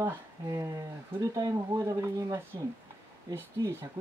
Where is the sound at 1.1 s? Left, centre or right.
Right.